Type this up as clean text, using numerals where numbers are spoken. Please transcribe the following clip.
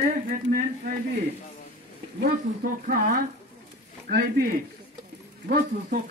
Headman Kaibi. Vosu Sokha Kaibi. Vosu Sokha.